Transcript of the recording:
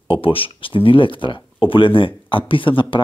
Όπως στην Ηλέκτρα, όπου λένε απίθανα